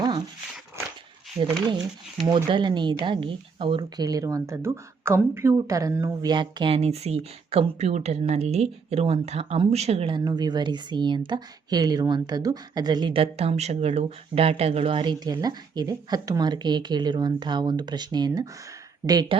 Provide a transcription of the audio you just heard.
ಇದರಲ್ಲಿ ಮೊದಲನೆಯದಾಗಿ ಅವರು ಕೇಳಿರುವಂಥದ್ದು ಕಂಪ್ಯೂಟರನ್ನು ವ್ಯಾಖ್ಯಾನಿಸಿ, ಕಂಪ್ಯೂಟರ್ನಲ್ಲಿ ಇರುವಂಥ ಅಂಶಗಳನ್ನು ವಿವರಿಸಿ ಅಂತ ಹೇಳಿರುವಂಥದ್ದು. ಅದರಲ್ಲಿ ದತ್ತಾಂಶಗಳು, ಡಾಟಾಗಳು ಆ ರೀತಿಯೆಲ್ಲ ಇದೆ. 10 ಮಾರ್ಕಿಗೆ ಕೇಳಿರುವಂತಹ ಒಂದು ಪ್ರಶ್ನೆಯನ್ನು ಡೇಟಾ.